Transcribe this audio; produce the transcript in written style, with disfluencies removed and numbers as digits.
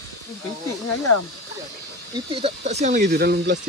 Ni bukan itik, ni ayam. Itik tak siang lagi tu dalam plastik.